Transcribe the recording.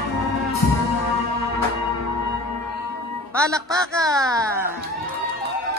Palakpakan!